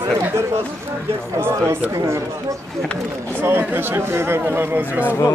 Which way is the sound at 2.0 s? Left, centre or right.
Right.